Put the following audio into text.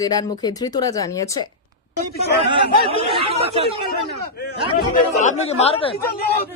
জেরার মুখে ধৃতরা জানিয়েছে। আপনি কি মারবেন?